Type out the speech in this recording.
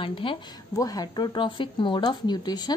है वो heterotrophic mode of nutrition.